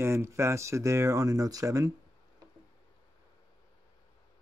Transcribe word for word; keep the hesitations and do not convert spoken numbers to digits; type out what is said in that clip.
And faster there on a Note seven.